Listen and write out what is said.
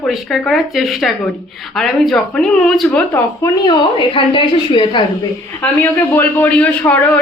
পরিষ্কার করার চেষ্টা করি। আর আমি যখনই মুছবো তখনই ও এখানটা এসে শুয়ে থাকবে। আমি ওকে বলবো রিও সরো।